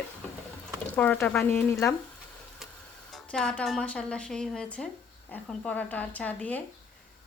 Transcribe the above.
পরোটা বানিয়ে নিলাম। চাটাও মাশাআল্লাহ সেই হয়েছে। এখন পরোটা আর চা দিয়ে।